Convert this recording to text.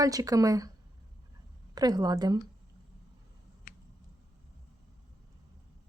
Пальчиками пригладимо.